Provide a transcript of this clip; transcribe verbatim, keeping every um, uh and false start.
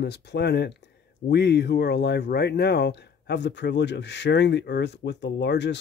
This planet, we who are alive right now have the privilege of sharing the earth with the largest